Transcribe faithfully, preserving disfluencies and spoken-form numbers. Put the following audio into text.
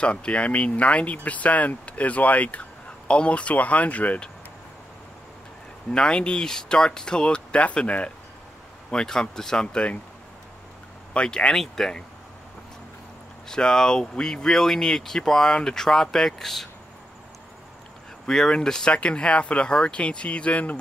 Something. I mean, ninety percent is like almost to a hundred. ninety starts to look definite when it comes to something. Like anything. So we really need to keep our eye on the tropics. We are in the second half of the hurricane season.